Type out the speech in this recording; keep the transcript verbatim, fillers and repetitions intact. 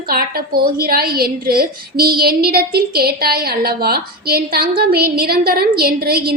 காட்டப் போகிறாய் என்று நீ என்னிடத்தில் கேட்டாய் அல்லவா? என் தங்கமே, நிரந்தரம் என்று.